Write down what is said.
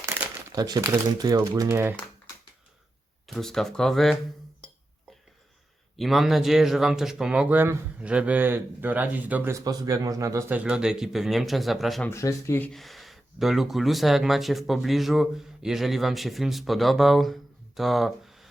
Tak się prezentuje ogólnie truskawkowy. I mam nadzieję, że Wam też pomogłem, żeby doradzić dobry sposób, jak można dostać lody Ekipy w Niemczech. Zapraszam wszystkich do Luculusa, jak macie w pobliżu. Jeżeli Wam się film spodobał, to